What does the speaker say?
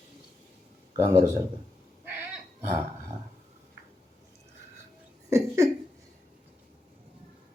कांगारूसारखं. हां हां.